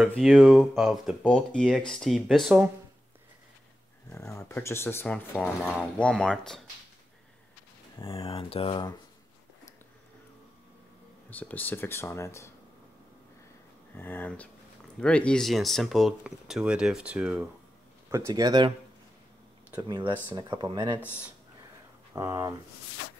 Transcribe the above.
Review of the Bolt EXT Bissell. I purchased this one from Walmart, and there's the specifics on it, and very easy and simple, intuitive to put together. Took me less than a couple minutes.